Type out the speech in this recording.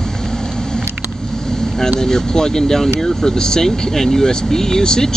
And then you're plugging down here for the sink and USB usage.